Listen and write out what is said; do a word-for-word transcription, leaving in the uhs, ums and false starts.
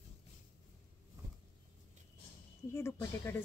ये दुपट्टे का।